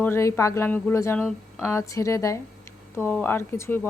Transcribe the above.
ওর এই পাগলামিগুলো যেন ছেড়ে দেয়। তো আর কিছুই।